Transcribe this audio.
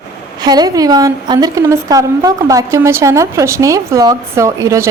Hello everyone, అందరికీ నమస్కారం. Welcome back to my channel Prashni vlog. So ఈరోజు